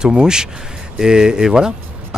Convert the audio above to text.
Mouche. Et voilà.